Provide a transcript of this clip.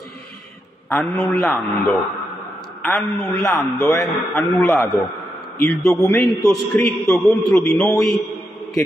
Annullato il documento scritto contro di noi che